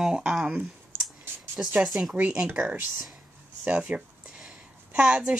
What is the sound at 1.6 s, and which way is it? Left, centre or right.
Speech, right.